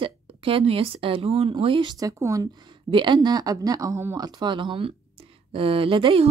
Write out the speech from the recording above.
كانوا يسألون ويشتكون بأن أبنائهم وأطفالهم لديهم.